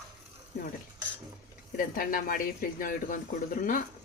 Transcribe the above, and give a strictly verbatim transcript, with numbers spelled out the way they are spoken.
ನೋಡ್ರಿ, ಇದನ್ನು ತಣ್ಣ ಮಾಡಿ ಫ್ರಿಜ್ನಾಗ ಇಟ್ಕೊಂಡು ಕುಡಿದ್ರೂ.